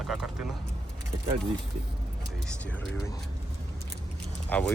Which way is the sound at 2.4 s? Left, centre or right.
Centre.